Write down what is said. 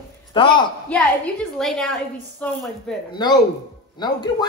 Stop. Yeah, if you just lay down, it'd be so much better. No. No, get away.